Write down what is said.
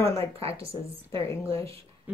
Everyone like practices their English.